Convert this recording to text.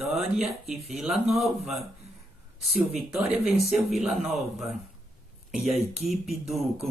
Vitória e Vila Nova. Se o Vitória venceu Vila Nova e a equipe do